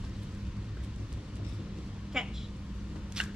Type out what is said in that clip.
Catch.